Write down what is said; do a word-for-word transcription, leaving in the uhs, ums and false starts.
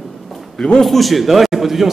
В любом случае, давайте подведем.